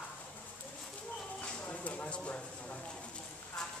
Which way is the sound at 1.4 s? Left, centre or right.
Left.